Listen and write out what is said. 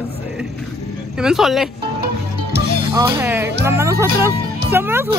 Sí. Yo me ensolé. Ok, nomás nosotros somos.